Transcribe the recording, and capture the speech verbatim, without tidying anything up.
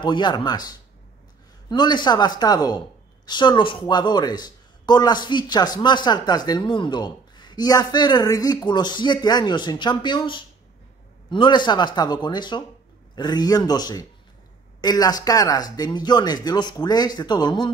Apoyar más. ¿No les ha bastado ser los jugadores con las fichas más altas del mundo y hacer el ridículo siete años en Champions? ¿No les ha bastado con eso? Riéndose en las caras de millones de los culés de todo el mundo.